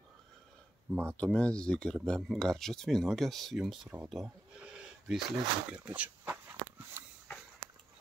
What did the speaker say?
Matome Zigerbę. Gardžios vynuogės jums rodo veislė Zigerbė čia.